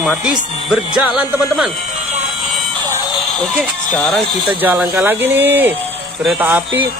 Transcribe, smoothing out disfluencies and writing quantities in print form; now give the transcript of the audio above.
Otomatis berjalan teman-teman. Oke, sekarang kita jalankan lagi nih kereta api.